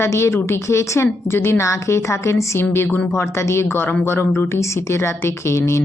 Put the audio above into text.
দিয়ে রুটি খেয়েছেন? যদি না খেয়ে থাকেন, শিম বেগুন ভর্তা দিয়ে গরম গরম রুটি শীতের রাতে খেয়ে নিন।